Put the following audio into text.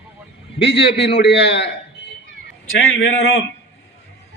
பிஜேபியினுடைய செயல் வீரரும்.